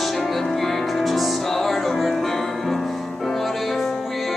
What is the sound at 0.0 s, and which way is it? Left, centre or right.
Music, centre.